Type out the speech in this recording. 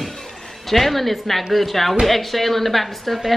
Jalen is not good, y'all. We asked Jalen about the stuff at